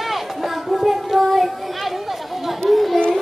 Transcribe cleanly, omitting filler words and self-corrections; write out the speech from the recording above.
Mà không biết bơi vẫn đến.